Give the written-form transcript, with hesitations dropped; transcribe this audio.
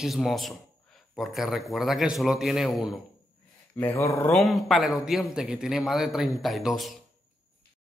Chismoso, porque recuerda que solo tiene uno. Mejor rómpale los dientes, que tiene más de 32.